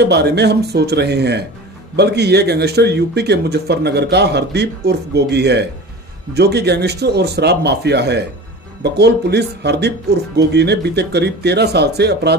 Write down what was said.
बारे में हम सोच रहे हैं, बल्कि ये गैंगस्टर यूपी के मुजफ्फरनगर का हरदीप उर्फ गोगी है, जो कि गैंगस्टर और शराब माफिया है। बकौल पुलिस, हरदीप उर्फ गोगी ने बीते करीब 13 साल से अपराध।